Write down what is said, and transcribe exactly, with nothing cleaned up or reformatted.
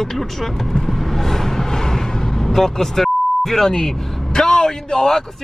Ključe. Koliko ste dirani. Kao i ovako si.